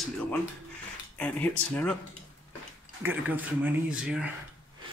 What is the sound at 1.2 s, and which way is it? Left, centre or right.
Speech, centre.